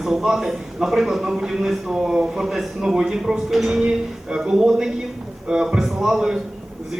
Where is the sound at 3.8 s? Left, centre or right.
Right.